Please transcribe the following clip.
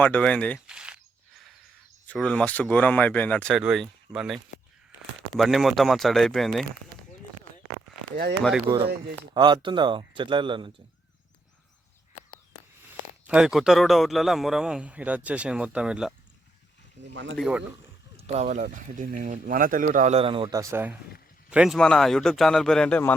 అటు పోయింది చూడు, మస్తు ఘోరం అయిపోయింది. అటు సైడ్ పోయి బండి మొత్తం అటు సైడ్ అయిపోయింది. మరి ఘోరం. వస్తుందా చెట్ల నుంచి? అది కొత్త రోడ్ అవుట్లలో మురము ఇటు వచ్చేసింది మొత్తం ఇట్లా. ట్రావెలర్ ఇది నేను మన తెలుగు ట్రావెలర్ అని కొట్టేస్తా ఫ్రెండ్స్. మన యూట్యూబ్ ఛానల్ పేరు అంటే మన.